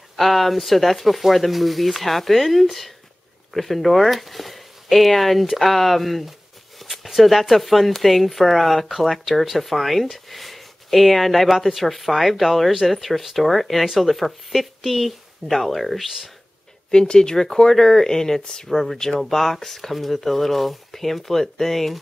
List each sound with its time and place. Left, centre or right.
0.1 s speech: centre
6.8 s a sound: centre
7.2 s speech: centre
17.1 s speech: left
18.4 s speech: left
18.7 s speech: centre